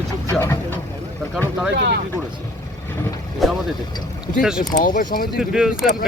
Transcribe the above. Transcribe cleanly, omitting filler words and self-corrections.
চুপচাপ, তার কারণ তারাই তো বিক্রি করেছে, এটা আমাদের দেখতে হবে। সমবায় সমিতির বিরুদ্ধে কি আপনারা?